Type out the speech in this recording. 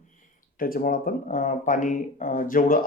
त्याच्यामुळं आपण पाणी जेवढं.